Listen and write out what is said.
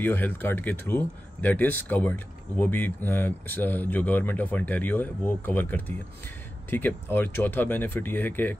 Health card के through that is covered, वो भी जो गवर्नमेंट ऑफ ओंटारियो है वो कवर करती है, ठीक है। और चौथा बेनिफिट ये है कि